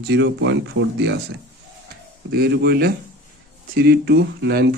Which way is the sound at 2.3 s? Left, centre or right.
Right.